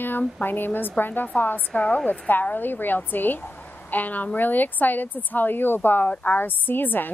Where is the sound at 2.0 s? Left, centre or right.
Left.